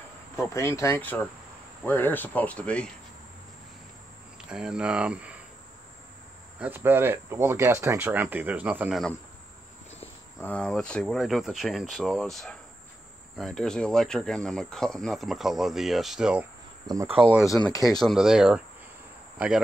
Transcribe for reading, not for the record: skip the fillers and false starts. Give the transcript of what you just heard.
Propane tanks are where they're supposed to be. And that's about it. Well, the gas tanks are empty. There's nothing in them. Let's see. What did I do with the chainsaws? All right, there's the electric and the McCulloch, not the McCulloch, the Stihl. The McCulloch is in the case under there. I got